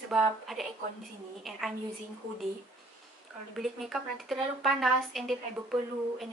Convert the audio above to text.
Sebab ada aircon di sini and I'm using hoodie. Kalau di bilik makeup nanti terlalu panas and then I berpeluh and